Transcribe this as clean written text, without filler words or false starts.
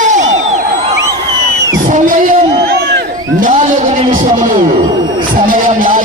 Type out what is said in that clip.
సమయం 4 నిమిషములు. సమయం 4.